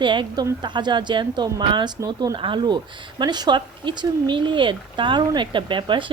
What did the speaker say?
একদম তাজা জ্যান্ত মাছ, নতুন আলু, মানে সব কিছু মিলিয়ে দারুণ একটা ব্যাপার।